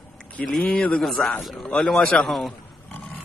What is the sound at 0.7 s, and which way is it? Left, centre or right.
Speech, left.